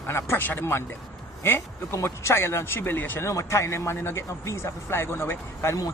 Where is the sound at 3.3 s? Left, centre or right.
Left.